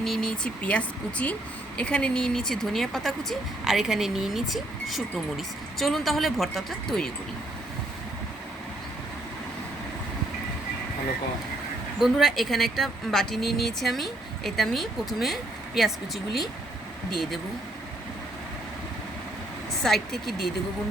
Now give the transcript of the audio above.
নিয়ে নিয়েছি পেঁয়াজ কুচি, এখানে নিয়ে নিয়েছি ধনিয়া পাতা কুচি, আর এখানে নিয়ে নিয়েছি শুকনো মরিচ। চলুন তাহলে ভর্তাটা তৈরি করি। বন্ধুরা, এখানে একটা বাটি নিয়ে নিয়েছি আমি। এতে আমি প্রথমে পেঁয়াজ কুচিগুলি দিয়ে দেব, সাইড থেকে দিয়ে দেবো।